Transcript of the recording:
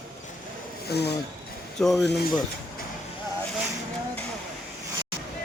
એમાં 24 નંબર.